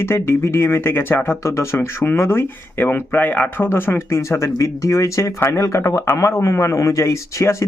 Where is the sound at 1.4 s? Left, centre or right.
Left.